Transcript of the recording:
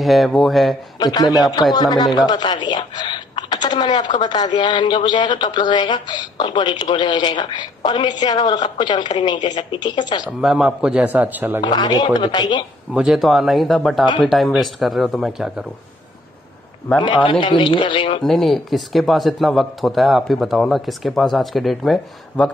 है वो है, इतने में आपका इतना मिलेगा। बता दिया सर, मैंने आपको बता दिया, हैंड जॉब हो जाएगा, टॉपलेस हो जाएगा और body to body हो जाएगा, और मैं इससे ज्यादा और आपको जानकारी नहीं दे सकती। ठीक है सर? मैम आपको जैसा अच्छा लगे, मुझे कोई दिक्कत, मुझे तो आना ही था, बट आप ही टाइम वेस्ट कर रहे हो तो मैं क्या करूँ मैम? आने के लिए नहीं, किसके पास इतना वक्त होता है आप ही बताओ ना, किसके पास आज के डेट में वक्त।